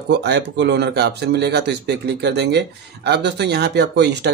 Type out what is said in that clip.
आपको app cloner का option मिलेगा, तो इस पर क्लिक कर देंगे। अब दोस्तों यहाँ पे आपको इंस्टाग्राम।